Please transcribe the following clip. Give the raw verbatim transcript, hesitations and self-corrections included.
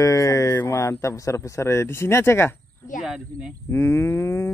Mantap, besar-besar ya. Di sini aja kah? Iya, di sini. Hmm.